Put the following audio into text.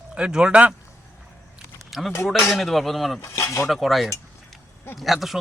এই ঝোলটা আমি পুরোটাই খেয়ে নিতে পারবো তোমার গোটা কড়াইয়ের, এত।